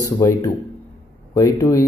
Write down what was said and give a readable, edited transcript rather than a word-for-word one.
Y2. Y2.